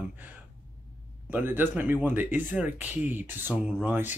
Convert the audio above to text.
But it does make me wonder, is there a key to songwriting?